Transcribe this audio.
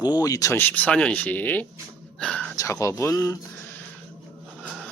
2014년식 작업은.